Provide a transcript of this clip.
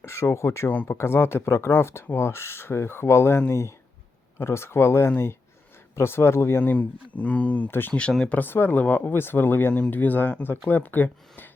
Що хочу вам показати про крафт ваш хвалений, розхвалений. Просверлив я ним, точніше, не просверлив, а висверлив я ним дві заклепки.